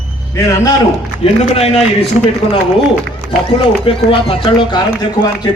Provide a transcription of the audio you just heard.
నేను అన్నాను, ఎందుకునైనా ఈ రిస్క్ పెట్టుకున్నావు, పప్పులో ఉప్పు ఎక్కువ, పచ్చళ్ళలో కారం ఎక్కువ అని చెప్పి.